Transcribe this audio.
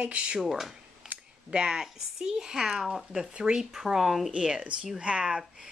Make sure that, see how the three prong is. You have